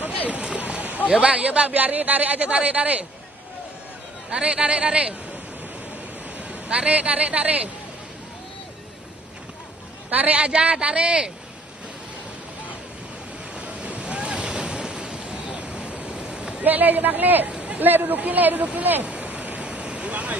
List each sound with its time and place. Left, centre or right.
0.3 s a sound: right
1.2 s speech: right
4.3 s speech: right
6.3 s speech: right
10.0 s speech: right
13.6 s waves: right
15.5 s a sound: right
16.6 s speech: right
17.5 s a sound: right
17.7 s speech: right
19.0 s waterfall: right